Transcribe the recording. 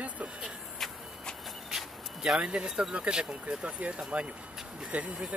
Esto. Ya venden estos bloques de concreto así de tamaño. Usted simplemente